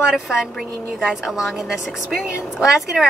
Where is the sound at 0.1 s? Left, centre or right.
Centre.